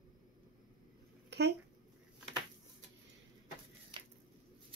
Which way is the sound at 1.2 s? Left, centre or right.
Right.